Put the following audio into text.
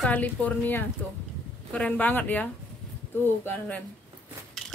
California tuh. Keren banget ya. Tuh keren.